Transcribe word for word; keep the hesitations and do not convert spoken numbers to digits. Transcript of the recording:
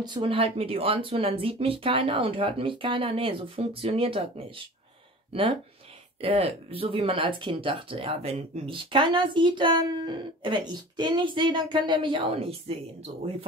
Zu und halt mir die Ohren zu und dann sieht mich keiner und hört mich keiner. Nee, so funktioniert das nicht. Ne? Äh, so wie man als Kind dachte, ja, wenn mich keiner sieht, dann, wenn ich den nicht sehe, dann kann der mich auch nicht sehen. So.